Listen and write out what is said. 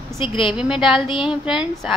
इसी ग्रेवी में डाल दिए हैं फ्रेंड्स।